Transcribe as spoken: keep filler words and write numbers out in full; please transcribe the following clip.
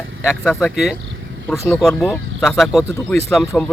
এক চাচাকে প্রশ্ন করব, চাচা কতটুকু ইসলাম সম্পর্কে।